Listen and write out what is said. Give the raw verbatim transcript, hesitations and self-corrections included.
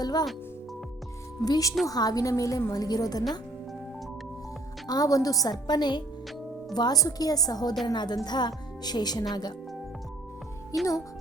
ಅಲ್ವಾ ವಿಷ್ಣು ಹಾವಿನ ಮೇಲೆ ಮಲಗಿರೋದನ್ನ? ಆ ಒಂದು ಸರ್ಪನೇ ವಾಸುಕಿಯ ಸಹೋದರನಾದಂಥ ಶೇಷನಾಗ. ಇನ್ನು.